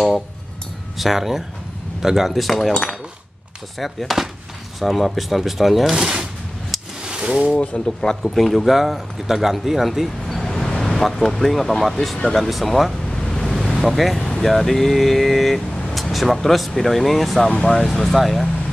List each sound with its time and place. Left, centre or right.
0.9 s a man's voice: centre
2.3 s speech: centre
2.7 s speech: centre
3.8 s speech: centre
5.9 s speech: centre
7.5 s speech: left
8.2 s speech: centre
12.4 s speech: centre
13.2 s waves: centre
13.8 s speech: centre